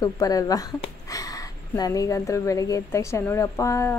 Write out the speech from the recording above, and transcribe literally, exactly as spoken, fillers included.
Super ಅಲ್ವಾ? ನನಗಂತೂ ಬೆಳಗ್ಗೆ ಎದ್ದ ತಕ್ಷಣ ನೋಡಪ್ಪ.